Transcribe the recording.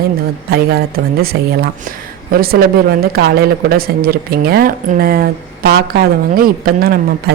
இந்த பரிகாரத்தை வந்து செய்யலாம். ஒரு சில பேர் வந்து காலையில் கூட செஞ்சுருப்பீங்க. பார்க்காதவங்க இப்போ தான் நம்ம.